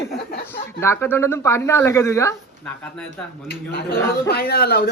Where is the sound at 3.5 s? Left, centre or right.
Left.